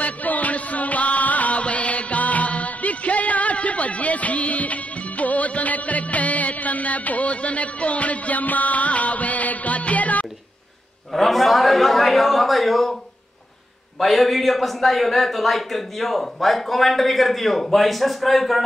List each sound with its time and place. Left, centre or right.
0.0 s music: left
11.1 s a man's voice: centre
13.9 s a man's voice: centre